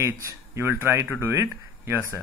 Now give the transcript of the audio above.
You will try to do it yourself.